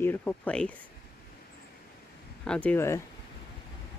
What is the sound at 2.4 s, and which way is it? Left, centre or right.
Speech, centre.